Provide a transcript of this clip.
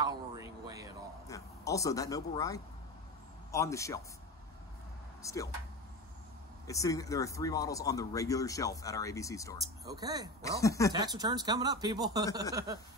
Way at all. Yeah. Also, that Noble Rye, on the shelf. Still. It's sitting there. Are 3 bottles on the regular shelf at our ABC store. Okay. Well, tax returns coming up, people.